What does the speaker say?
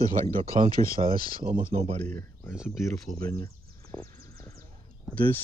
It's like the countryside, there's almost nobody here. But it's a beautiful vineyard. This